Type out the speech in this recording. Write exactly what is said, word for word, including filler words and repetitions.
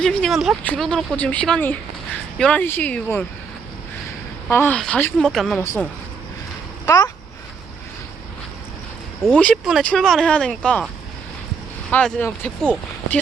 점심시간도 확 줄어들었고 지금 시간이 열한 시 십이 분. 아, 사십 분밖에 안 남았어. 까? 오십 분에 출발을 해야 되니까. 아, 됐고. 뒤에.